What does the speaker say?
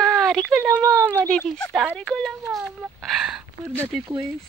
Con la mamma, devi stare con la mamma. Guardate questo.